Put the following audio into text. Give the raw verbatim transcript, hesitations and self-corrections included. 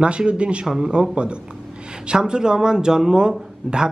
নাসিরউদ্দিন স্বর্ণ পদক। শামসুর রহমান জন্ম ঢাকা।